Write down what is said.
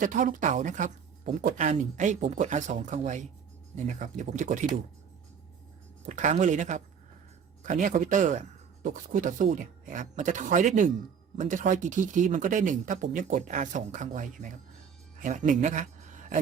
จะทอดลูกเต๋านะครับ ผมกด R1 เอ้ยผมกด R2 ค้างไว้นี่นะครับ เดี๋ยวผมจะกดให้ดู กดค้างไว้เลยนะครับ คราวนี้คอมพิวเตอร์ตัวคู่ต่อสู้เนี่ยนะครับมันจะทอยได้หนึ่งมันจะทอยกี่ทีกี่ทีมันก็ได้หนึ่งถ้าผมยังกด R2 ค้างไว้เห็นไหมครับ เห็นไหมหนึ่งนะคะ